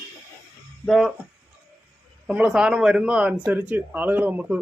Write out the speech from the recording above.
ഇതാ നമ്മളെ സാധനം വരുന്നതനുസരിച്ച് ആളുകൾ നമുക്ക്.